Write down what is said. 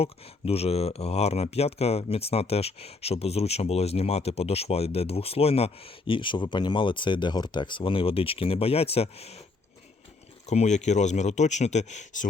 Дуже гарна п'ятка, міцна теж, щоб зручно було знімати, подошва йде двохслойна, і щоб ви розуміли, це йде гортекс. Вони водички не бояться. Кому який розмір, уточнити.